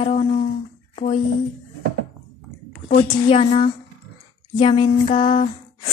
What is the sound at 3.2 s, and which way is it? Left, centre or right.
A woman's voice, left.